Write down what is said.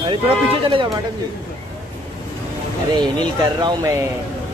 अरे थोड़ा पीछे चले जाओ मैडम जी। अरे अनिल कर रहा हूँ मैं।